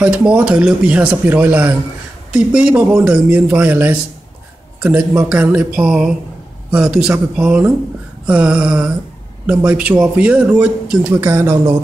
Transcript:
ហើយថ្មត្រូវលើសពី50%ឡើង។ទី2បងប្អូនត្រូវមាន wireless connect មកកាន់ Apple ទូរស័ព្ទ Apple ហ្នឹងដើម្បីភ្ជាប់វារួចយើងធ្វើការ download។